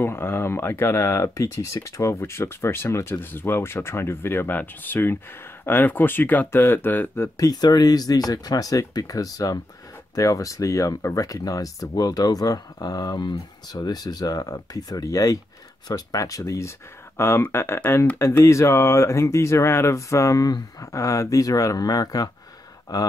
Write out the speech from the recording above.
I got a PT612, which looks very similar to this as well, which I'll try and do a video about soon. And of course, you got the P30s. These are classic because they obviously are recognized the world over. So this is a P30A, first batch of these. And these are, I think these are out of America.